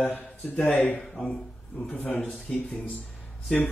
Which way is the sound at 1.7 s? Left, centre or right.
Left.